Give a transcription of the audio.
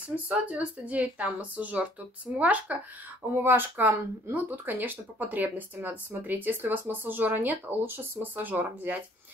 799, там массажер, тут смывашка, умывашка. Ну, тут, конечно, по потребностям надо смотреть. Если у вас массажера нет, лучше с массажером взять.